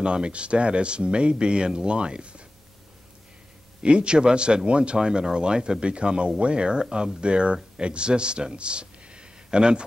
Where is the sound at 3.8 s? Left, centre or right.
Right.